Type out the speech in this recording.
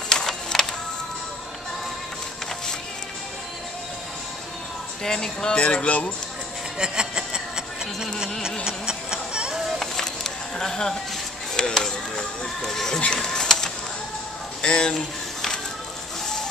Danny Glover. Danny Glover. Oh, man, that's funny. And.